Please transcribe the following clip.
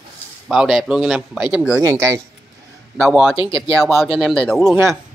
Bao đẹp luôn nha anh em, 750 ngàn cây. Đầu bò chén kẹp dao bao cho anh em đầy đủ luôn ha.